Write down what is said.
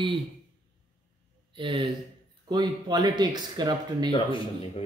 कोई politics corrupt नहीं हुई।